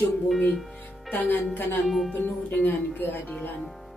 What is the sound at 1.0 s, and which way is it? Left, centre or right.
A woman's voice, left.